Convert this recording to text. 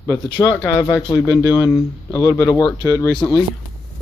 But the truck, I've actually been doing a little bit of work to it recently.